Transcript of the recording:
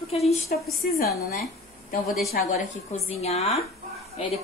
O que a gente tá precisando, né? Então, vou deixar agora aqui cozinhar. Aí depois